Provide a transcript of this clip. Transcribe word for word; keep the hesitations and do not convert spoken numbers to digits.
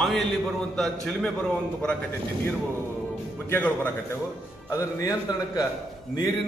ಬಾವಿಯಲ್ಲಿ ಬರುವಂಥ ಚಿಲುಮೆ ಬರುವಂತ ಬರಕತೈತಿ, ನೀರು ಬುಗ್ಗೆಗಳು ಬರಕತ್ತವು. ಅದರ ನಿಯಂತ್ರಣಕ್ಕೆ ನೀರಿನ.